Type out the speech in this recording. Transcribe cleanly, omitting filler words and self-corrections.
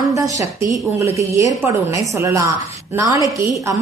அந்த சக்தி உங்களுக்கு ஏற்படும்னே சொல்லலாம். நாளைக்கு.